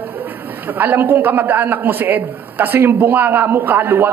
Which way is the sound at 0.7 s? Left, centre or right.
Right.